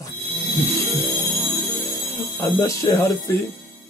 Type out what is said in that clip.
Anna Ş harfi.